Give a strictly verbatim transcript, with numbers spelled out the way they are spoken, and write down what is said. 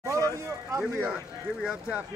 Here we are. Here we are up top.